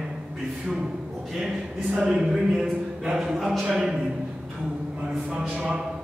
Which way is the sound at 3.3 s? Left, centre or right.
Centre.